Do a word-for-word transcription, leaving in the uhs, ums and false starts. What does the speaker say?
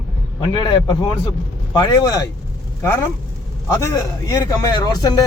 വണ്ടിയുടെ പെർഫോമൻസ് പഴയ പോലെ ആയി. കാരണം അത് ഈ ഒരു കമ്പനി റോഡ്സന്റെ.